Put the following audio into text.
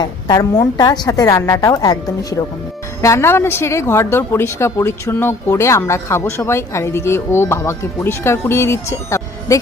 তার মনটা সাথে রান্নাটাও একদমই সেরকম। রান্না বান্না সেরে ঘরদোর পরিষ্কার পরিচ্ছন্ন করে আমরা খাবো সবাই। আর এদিকে ও বাবাকে পরিষ্কার করিয়ে দিচ্ছে।